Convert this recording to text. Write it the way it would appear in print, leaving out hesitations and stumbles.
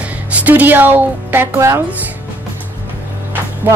Studio backgrounds.